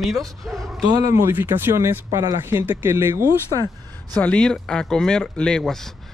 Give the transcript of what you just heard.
Unidos, todas las modificaciones para la gente que le gusta salir a comer leguas.